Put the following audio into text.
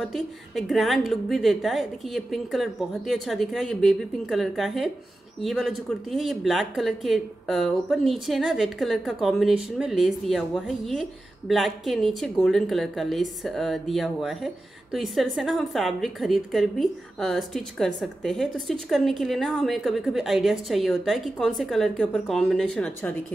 बहुत ही एक grand look भी देता है। देखिए ये पिंक कलर बहुत ही अच्छा दिख रहा है, ये baby pink colour का है। ये वाला जो कुर्ती है ये ब्लैक कलर के ऊपर नीचे ना रेड कलर का कॉम्बिनेशन में लेस दिया हुआ है। ये ब्लैक के नीचे गोल्डन कलर का लेस दिया हुआ है। तो इस तरह से ना हम फैब्रिक खरीद कर भी स्टिच कर सकते हैं। तो स्टिच करने के लिए ना हमें कभी कभी आइडियाज़ चाहिए होता है कि कौन से कलर के ऊपर कॉम्बिनेशन अच्छा दिखे।